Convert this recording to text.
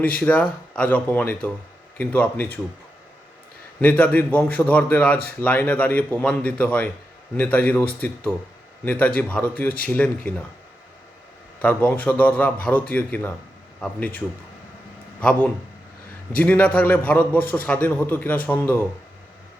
মনীষীরা আজ অপমানিত, কিন্তু আপনি চুপ। নেতাজির বংশধরদের আজ লাইনে দাঁড়িয়ে প্রমাণ দিতে হয় নেতাজির অস্তিত্ব, নেতাজি ভারতীয় ছিলেন কিনা, তার বংশধররা ভারতীয় কিনা, আপনি চুপ। ভাবুন, যিনি না থাকলে ভারতবর্ষ স্বাধীন হতো কিনা সন্দেহ।